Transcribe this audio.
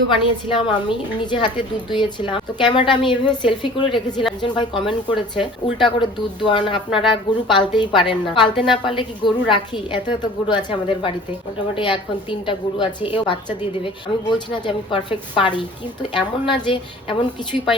বানিয়েছিলাম, আমি নিজে হাতে দুধ দুইয়েছিলাম। তো ক্যামেরাটা আমি এভাবে সেলফি করে রেখেছিলাম। একজন ভাই কমেন্ট করেছে, উল্টা করে দুধ দোয়ান, আপনারা গরু পালতেই পারেন না। পালতে না পারলে কি গরু রাখি? এত এত গরু আছে আমাদের বাড়িতে, মোটামুটি এখন 3টা গরু আছে, এও বাচ্চা দিয়ে দেবে। আমি বলছি না যে আমি পারফেক্ট পারি, কিন্তু এমন না যে এমন কিছুই পাই।